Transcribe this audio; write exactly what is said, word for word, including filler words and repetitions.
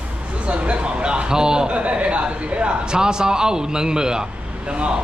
食神有咧看无啦？吼。就是彼啦。叉烧还有卵无啊？卵哦。